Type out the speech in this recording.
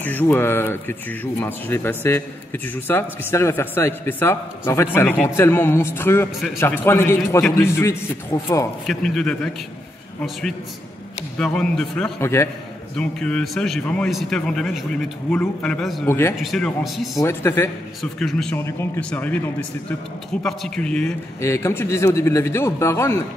Tu joues, mince, je l'ai passé, que tu joues ça, parce que si tu arrives à faire ça, équiper ça, bah, en fait, ça le rend tellement monstrueux. Faire 3 negates, 3 tours de suite, c'est trop fort. 4002 d'attaque. Ensuite, Baronne de Fleur. Ok. Donc ça, j'ai vraiment hésité avant de le mettre. Je voulais mettre Wolo à la base. Tu sais, le rang 6. Ouais, tout à fait. Sauf que je me suis rendu compte que ça arrivait dans des setups trop particuliers. Et comme tu le disais au début de la vidéo, Baronne,